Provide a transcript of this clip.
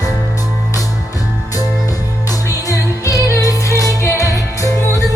우리는 이를 세계 모든.